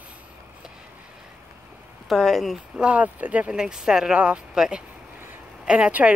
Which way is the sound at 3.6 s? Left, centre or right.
Centre.